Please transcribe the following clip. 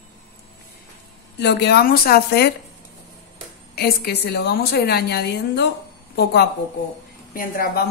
Lo que vamos a hacer es que se lo vamos a ir añadiendo poco a poco mientras vamos.